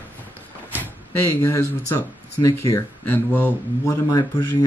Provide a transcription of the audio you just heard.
Hey guys, what's up? It's Nick here, and well, what am I pushing